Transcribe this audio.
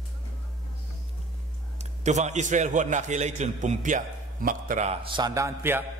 Tufang Israel huatnak hi leitlun pumpi ah maktara sandan piah.